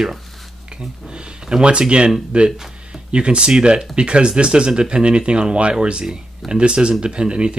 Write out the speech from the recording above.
Okay. And once again, that you can see that because this doesn't depend anything on y or z, and this doesn't depend anything